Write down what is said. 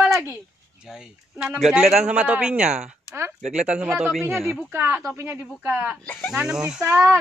Lagi? Jahe. Gak Nanam jahe kelihatan sama juga. Topinya. Hah? Gak kelihatan sama Iya, topinya topinya. Dibuka, topinya dibuka. Nanam pisang.